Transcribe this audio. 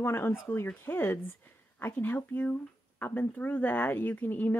Want to unschool your kids, I can help you. I've been through that. You can email